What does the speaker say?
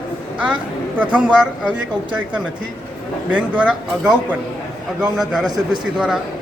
આ પ્રથમવાર આવી એક ઔપચારિકતા નથી. બેંક દ્વારા અગાઉ પણ અગાઉના ધારાસભ્યશ્રી દ્વારા.